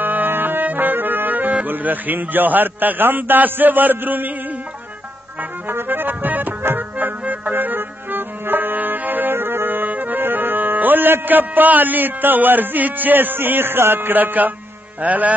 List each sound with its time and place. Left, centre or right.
0.0 s music: right
1.7 s a man's voice: right
5.4 s accordion: right
15.0 s a man's voice: right